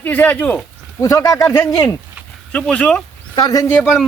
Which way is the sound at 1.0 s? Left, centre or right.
Left.